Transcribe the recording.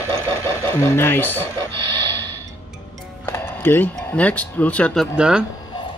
Nice. Okay, next we'll set up the